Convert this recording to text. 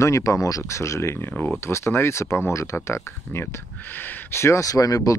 Но не поможет, к сожалению. Вот. Восстановиться поможет, а так нет. Все, с вами был